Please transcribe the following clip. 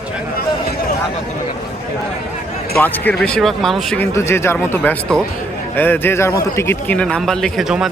তো আজকের বেশিরভাগ মানুষই কিন্তু যে যার মতো ব্যস্ত, যে যার মতো টিকিট কিনে নাম্বার লিখে জমা।